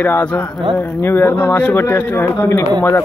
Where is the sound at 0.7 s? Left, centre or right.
Left.